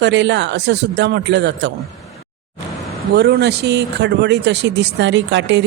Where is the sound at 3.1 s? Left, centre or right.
Right.